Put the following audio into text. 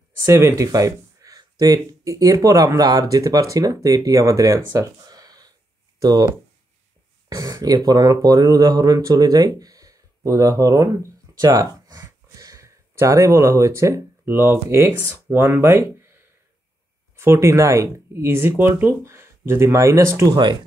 75। তো এরপর আমরা আর যেতে পারছি না, তো এটি আমাদের অ্যান্সার। তো এরপর আমরা পরের উদাহরণ চলে যাই। উদাহরণ 4। চারে বলা হয়েছে log x 1 by 49 is equal to যদি -2 হয়।